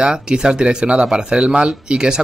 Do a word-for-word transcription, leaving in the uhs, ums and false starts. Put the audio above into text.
quizás direccionada para hacer el mal, y que esa